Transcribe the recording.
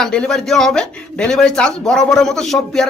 Delivery দেওয়া হবে। Delivery charge বরাবরের মতো সব পেয়ার।